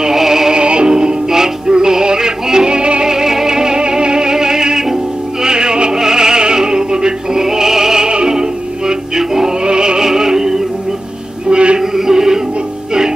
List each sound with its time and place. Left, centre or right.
0.0 s music: centre
0.5 s music: right
3.1 s music: centre
7.4 s music: centre
9.6 s music: right
11.4 s a sound: right
11.8 s music: centre